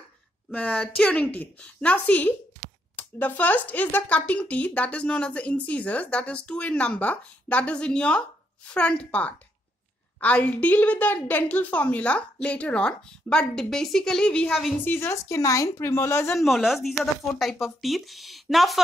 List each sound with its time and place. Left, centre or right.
0.5 s speech: left
14.9 s speech: left
15.8 s a woman's voice: left
16.3 s speech: centre